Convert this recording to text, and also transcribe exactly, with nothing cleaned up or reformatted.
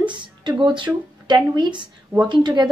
To go through, ten weeks working together.